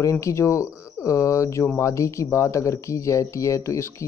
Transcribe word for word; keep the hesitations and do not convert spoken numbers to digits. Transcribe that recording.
और इनकी जो जो मादी की बात अगर की जाती है तो इसकी।